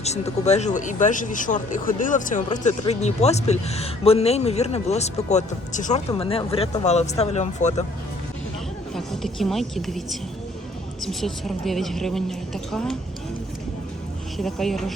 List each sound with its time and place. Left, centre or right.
0.0 s speech: left
9.0 s a woman's voice: centre
14.3 s a woman's voice: centre